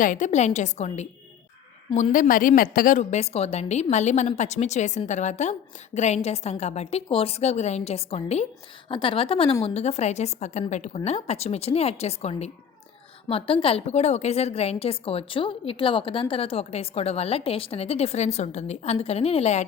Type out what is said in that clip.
అయితే బ్లెండ్ చేసుకోండి. ముందే మరీ మెత్తగా రుబ్బేసుకోవద్దండి. మళ్ళీ మనం పచ్చిమిర్చి వేసిన తర్వాత గ్రైండ్ చేస్తాం కాబట్టి కోర్స్గా గ్రైండ్ చేసుకోండి. ఆ తర్వాత మనం ముందుగా ఫ్రై చేసి పక్కన పెట్టుకున్న పచ్చిమిర్చిని యాడ్ చేసుకోండి. మొత్తం కలిపి కూడా ఒకేసారి గ్రైండ్ చేసుకోవచ్చు. ఇట్లా ఒకదాని తర్వాత ఒకటి వేసుకోవడం వల్ల టేస్ట్ అనేది డిఫరెన్స్ ఉంటుంది. అందుకని నేను ఇలా యాడ్.